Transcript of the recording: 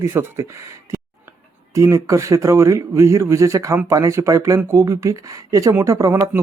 दिसत होते. 3 एकर क्षेत्रावरील विहीर, विजेचे खांब, पाण्याची पाईपलाईन, कोबी पीक याच्या मोठ्या प्रमाणात.